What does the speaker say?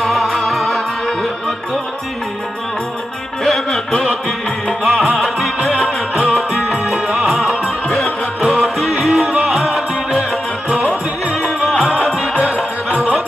मैं तो दीवानी रे, मैं तो दीवानी रे, मैं तो दीवानी, मैं तो दीवानी रे, मैं तो दीवानी रे, मैं तो।